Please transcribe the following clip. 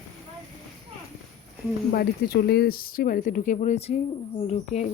বাড়িতে চলে এসেছি, বাড়িতে ঢুকে পড়েছি। ঢুকে।